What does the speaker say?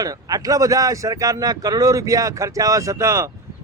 આટલા બધા સરકારના કરોડો રૂપિયા ખર્ચાવા છતાં.